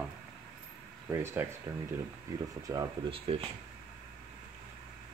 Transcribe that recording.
Greatest Taxidermy did a beautiful job for this fish.